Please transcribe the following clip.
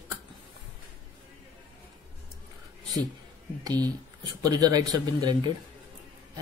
See, the super user rights have been granted.